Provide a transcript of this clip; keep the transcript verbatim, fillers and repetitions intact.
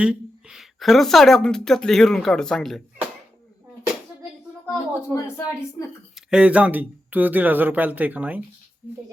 खरंच साडी आपण त्यातले हिरून काढू चांगले. तू नको नकोच मला साडीच नको. हे जाऊ दे, तुझं दीड हजार रुपये आलं का नाही?